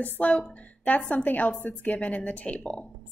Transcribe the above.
The slope, that's something else that's given in the table.